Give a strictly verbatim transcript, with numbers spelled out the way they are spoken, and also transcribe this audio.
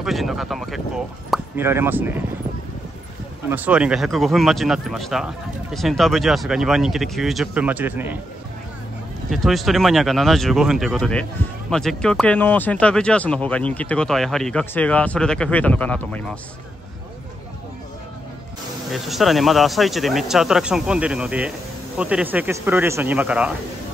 国人の方も結構見られますね。今ソアリンがひゃくごふん待ちになってました。でセンターオブジアースがにばん人気できゅうじゅっぷん待ちですね。でトイ・ストーリーマニアがななじゅうごふんということで、まあ、絶叫系のセンターオブジアースの方が人気ってことは、やはり学生がそれだけ増えたのかなと思います。えー、そしたらね、まだ朝一でめっちゃアトラクション混んでるので、フォートレスエクスプロレーションに今から。